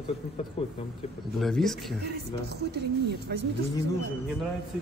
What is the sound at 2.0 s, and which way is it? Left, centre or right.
Speech, right.